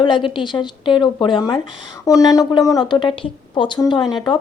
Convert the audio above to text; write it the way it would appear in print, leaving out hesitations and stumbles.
লাগে টি শার্টের ওপরে আমার, অন্যান্যগুলো আমার অতটা ঠিক পছন্দ হয় না টপ।